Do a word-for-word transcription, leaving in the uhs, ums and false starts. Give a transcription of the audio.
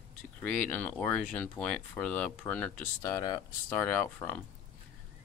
To create an origin point for the printer to start out, start out from.